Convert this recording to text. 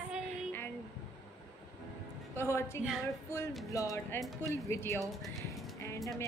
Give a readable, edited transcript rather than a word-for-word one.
And for watching our full vlog and full video. And আমি